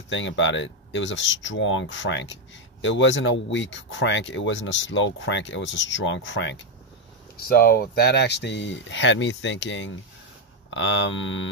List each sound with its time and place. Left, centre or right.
0.1 s speech: left
7.3 s speech: left